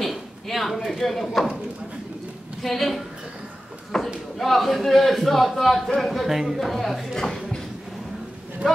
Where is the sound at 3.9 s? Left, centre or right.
Centre.